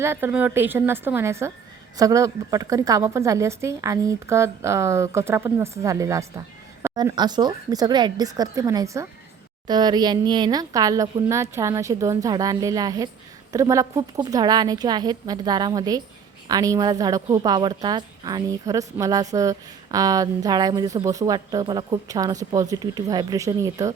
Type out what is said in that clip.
तर मग टेन्शन नसतं म्हणायचं, सगळं पटकन कामं पण झाली असते आणि इतकं कचरा पण नसतं झालेला असता. पण असो, मी सगळे ॲडजस्ट करते म्हणायचं. तर यांनी आहे ना काल पुन्हा छान असे दोन झाडं आणलेले आहेत. तर मला खूप खूप झाडं आणायची आहेत माझ्या दारामध्ये आणि मला झाडं खूप आवडतात आणि खरंच मला असं झाडामध्ये असं बसू वाटतं. मला खूप छान असं पॉझिटिव्हिटी व्हायब्रेशन येतं.